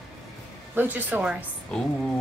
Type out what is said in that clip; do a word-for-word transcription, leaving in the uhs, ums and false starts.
Luchasaurus. Ooh.